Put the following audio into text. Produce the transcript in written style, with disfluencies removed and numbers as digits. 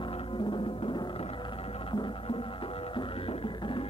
(no speech)